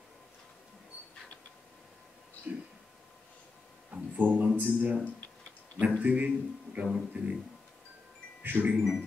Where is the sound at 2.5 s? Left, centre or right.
Right.